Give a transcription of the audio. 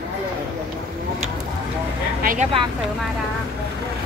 ไอ้กระบางเสือมาดา.